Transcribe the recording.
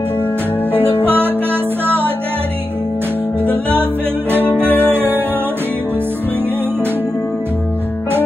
In the park I saw Daddy with a laughing little girl. He was swinging.